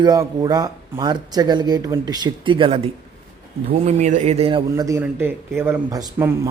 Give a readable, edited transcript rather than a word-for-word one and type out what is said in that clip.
కూడా మార్చగలిగేటువంటి శక్తి గలది. భూమి మీద ఏదైనా ఉన్నది అంటే కేవలం భస్మం.